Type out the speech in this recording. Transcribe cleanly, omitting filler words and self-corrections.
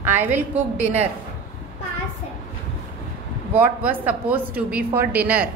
I will cook dinner. Past है। What was supposed to be for dinner?